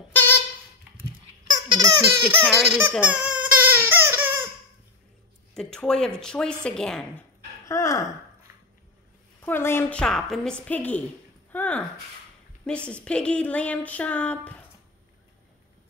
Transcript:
I guess Mr. Carrot is the toy of choice again. Huh. Poor Lamb Chop and Miss Piggy. Huh. Mrs. Piggy, Lamb Chop.